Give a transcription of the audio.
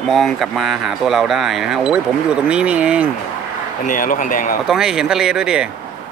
มองกลับมาหาตัวเราได้นะฮะโอ้ยผมอยู่ตรงนี้นี่เอง อันนี้รถคันแดงเรา เราต้องให้เห็นทะเลด้วยดิ